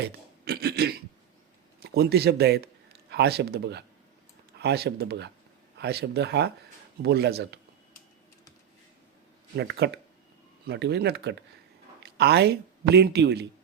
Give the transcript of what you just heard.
आहेत. कोणते शब्द आहेत? हा शब्द बघा, हा शब्द बघा, हा शब्द हा बोलला जातो. नटखट, नॉटी म्हणजे नटखट. I plaintively.